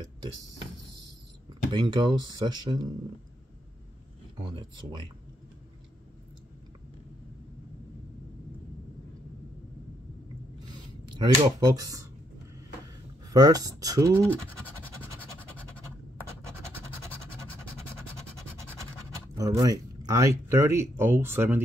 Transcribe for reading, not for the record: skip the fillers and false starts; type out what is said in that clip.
Get this bingo session on its way. Here we go, folks. First two. All right, I-30 070.